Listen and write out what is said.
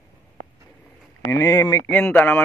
Ini bikin tanaman.